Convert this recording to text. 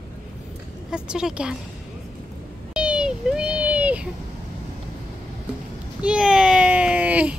Let's do it again. Wee, wee. Yay!